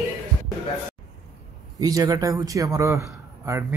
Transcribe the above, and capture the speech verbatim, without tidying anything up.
ଏଇ ଜାଗାଟା ହେଉଛି ଆମର ଆଡ଼ମିନ୍।